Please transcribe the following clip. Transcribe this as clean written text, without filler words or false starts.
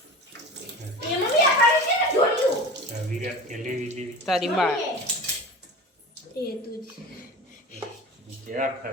એ mummy, આ પાણી છે ને ઢોળ્યું. વિરાટ કે લેવી લેવી. તારી માં. એ તું જ. કે આ.